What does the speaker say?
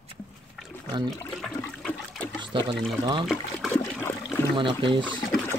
أن اشتغل النظام، ثم نقيس.